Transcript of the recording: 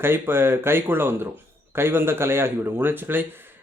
கைக்குள்ளே வந்துடும், கைவந்த கலையாகிவிடும். உணர்ச்சிகளை